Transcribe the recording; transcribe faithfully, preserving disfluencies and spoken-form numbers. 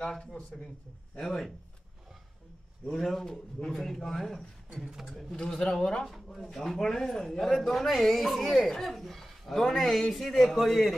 है भाई। दूसरा दूसरी कहाँ है? दूसरा हो रहा। कम पड़े। अरे दोनों यही सी है, दोनों यही सी देखो ये।